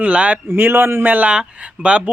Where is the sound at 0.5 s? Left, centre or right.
Right.